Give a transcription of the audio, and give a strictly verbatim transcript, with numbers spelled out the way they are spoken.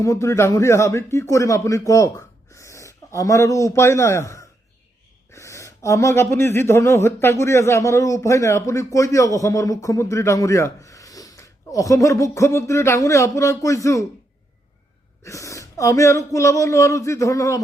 মুখ্যমন্ত্ৰী ডাঙৰীয়া, আমি কি কৰিম আপুনি কওক। আমাৰ আৰু উপায় নাই। আমাক আপুনি যি ধৰণৰ হত্যা কৰি আছে, আমাৰ আৰু উপায় নাই। আপুনি কৈ দিয়ক অসমৰ মুখ্যমন্ত্ৰী ডাঙৰীয়া, অসমৰ মুখ্যমন্ত্ৰী ডাঙৰীয়া, আপোনাক কৈছোঁ, আমি আৰু কোলাব নোৱাৰোঁ যি ধৰণৰ।